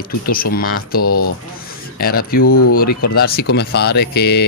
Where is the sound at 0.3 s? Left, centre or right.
Left.